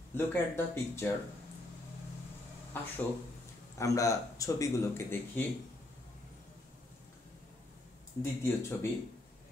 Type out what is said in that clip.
Look at the picture. আসো আমরা ছবিগুলোকে দেখি। দ্বিতীয় ছবি।